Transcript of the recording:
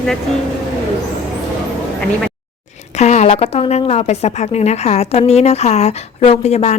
นาที อันนี้มัน ค่ะเราก็ต้องนั่งรอไปสักพักหนึ่งนะคะ ตอนนี้นะคะ โรงพยาบาล